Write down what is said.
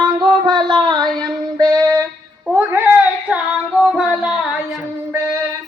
ಚಾಂಗು ಭಲ ಎಂಬೆ, ಉಘೆ ಚಾಂಗು ಭಲ ಎಂಬೆ.